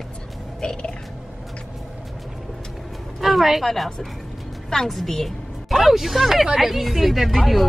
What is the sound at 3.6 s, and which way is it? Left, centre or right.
Speech, centre.